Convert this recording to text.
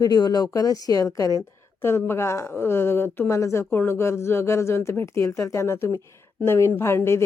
Video लवकरच share करेन. तर बघा, तुम्हाला जर कोण गरजवंत भेटतील तर त्यांना तुम्ही नवीन भांडे.